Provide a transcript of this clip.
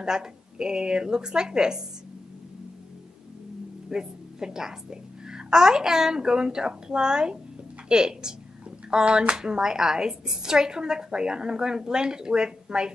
That it looks like this. It's fantastic. I am going to apply it on my eyes straight from the crayon, and I'm going to blend it with my